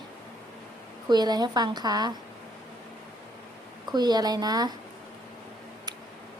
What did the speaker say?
คุยอะไรให้ฟังคะ คุยอะไรนะ